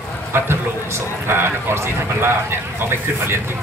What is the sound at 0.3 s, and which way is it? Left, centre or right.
Speech, right.